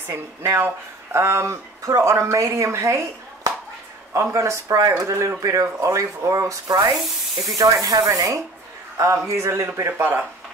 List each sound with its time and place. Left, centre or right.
0.0 s speech: right
4.1 s a man's voice: right
9.9 s speech: right